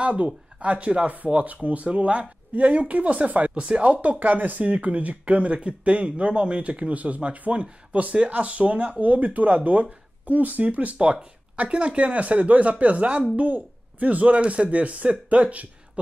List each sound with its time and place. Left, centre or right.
0.0 s speech: right
4.2 s speech: right
11.0 s speech: right